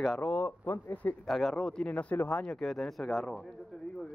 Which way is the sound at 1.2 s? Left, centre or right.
Centre.